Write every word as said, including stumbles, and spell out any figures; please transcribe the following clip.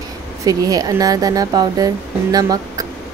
फिर ये है अनारदाना पाउडर, नमक।